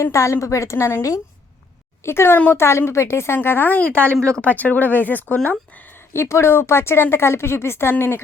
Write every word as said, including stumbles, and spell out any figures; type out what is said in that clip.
తాలింపు పెడుతున్నానండి. ఇక్కడ మనము తాలింపు పెట్టేసాం కదా, ఈ తాలింపులో ఒక పచ్చడి కూడా వేసేసుకున్నాం. ఇప్పుడు పచ్చడి అంతా కలిపి చూపిస్తాను నేను.